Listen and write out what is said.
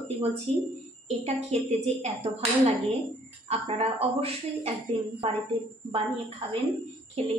সত্যি বলছি, এটা খেতে যে এত ভালো লাগে, আপনারা অবশ্যই একদিন বাড়িতে বানিয়ে খাবেন, খেলে।